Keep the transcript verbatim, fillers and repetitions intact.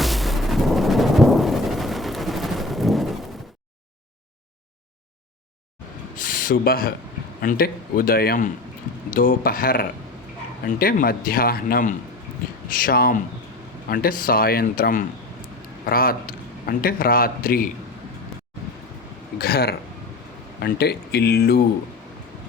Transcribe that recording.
సుబహ్ అంటే ఉదయం, దోపహర్ అంటే మధ్యాహ్నం, షామ్ అంటే సాయంత్రం, రాత్ అంటే రాత్రి. ఘర్ అంటే ఇల్లు.